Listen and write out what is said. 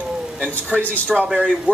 And Crazy Strawberry.